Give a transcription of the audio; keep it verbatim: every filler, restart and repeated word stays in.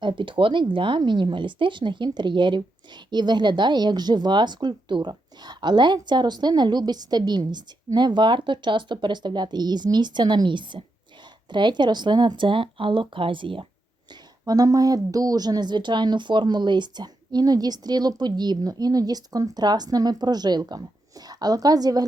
Підходить для мінімалістичних інтер'єрів і виглядає як жива скульптура. Але ця рослина любить стабільність, не варто часто переставляти її з місця на місце. Третя рослина – це алоказія. Вона має дуже незвичайну форму листя, іноді стрілоподібну, іноді з контрастними прожилками. Алоказія виглядає